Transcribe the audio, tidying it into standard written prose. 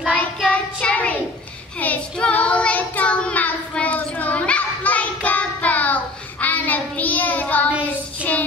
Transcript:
Like a cherry. His droll little mouth was drawn up like a bow, and a beard on his chin.